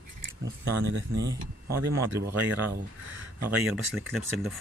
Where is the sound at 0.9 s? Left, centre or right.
Right.